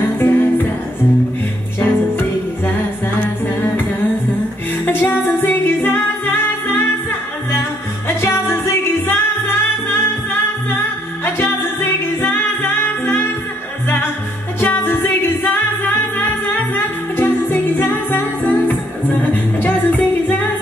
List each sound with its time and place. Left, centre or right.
0.0 s music: left
1.8 s music: left
4.8 s music: left
8.2 s music: left
11.2 s music: left
14.6 s music: left